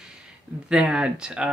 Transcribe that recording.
that